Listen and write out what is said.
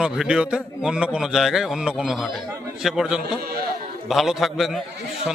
ভিডিওতে, অন্য কোনো জায়গায়, অন্য কোনো হাটে। সে পর্যন্ত ভালো থাকবেন।